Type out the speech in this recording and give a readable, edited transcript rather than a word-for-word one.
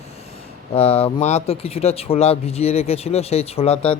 মা তো কিছুটা ছোলা ভিজিয়ে রেখেছিলো, সেই ছোলাটা।